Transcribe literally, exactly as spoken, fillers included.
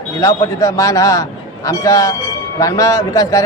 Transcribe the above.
लिलाव पद्धतीचा मान हा आमच्या रानमाळा विकास कार्य.